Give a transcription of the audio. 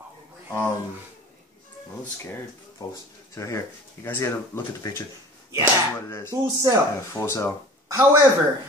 I'm a little scared, folks. So here, you guys gotta look at the picture. Yeah. This is what it is. Full cell. Yeah, full cell. However,